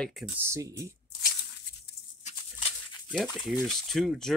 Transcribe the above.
I can see. Yep, here's two